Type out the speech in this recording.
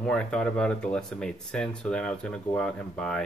The more I thought about it, the less it made sense. So then I was going to go out and buy